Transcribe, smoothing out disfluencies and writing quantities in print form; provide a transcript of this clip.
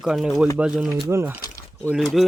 અને ઓલ બાજુનું રહ્યું ને, ઓલું રહ્યું.